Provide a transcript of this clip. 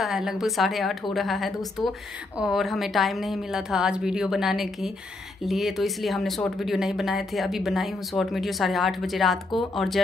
लगभग 8:30 हो रहा है दोस्तों, और हमें टाइम नहीं मिला था आज वीडियो बनाने के लिए, तो इसलिए हमने शॉर्ट वीडियो नहीं बनाए थे। अभी बनाई हूँ शॉर्ट वीडियो 8:30 बजे रात को। और।